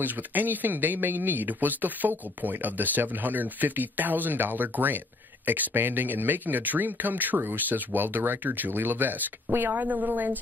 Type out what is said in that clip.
With anything they may need was the focal point of the $750,000 grant. Expanding and making a dream come true, says Well Director Julie Levesque. We are the little engine.